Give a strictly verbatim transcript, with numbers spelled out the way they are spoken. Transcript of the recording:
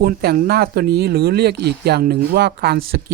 ปูนแต่งหน้าตัวนี้หรือเรียกอีกอย่างหนึ่งว่าการสกรีน